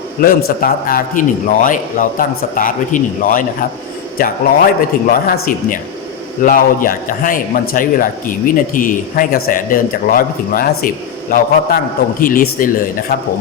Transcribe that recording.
เริ่ม start arc ที่ 100 เราตั้ง start ไว้ที่ 100 นะครับ จาก 100 ไปถึง 150 เนี่ย เราอยากจะให้มันใช้เวลากี่วินาที ให้กระแสเดินจาก 100 ไปถึง 150 เราก็ตั้งตรงที่ list ได้เลยนะครับผม